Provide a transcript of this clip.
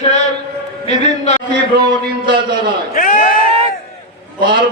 বিভিন্ন তীব্র নিন্দা জানায়।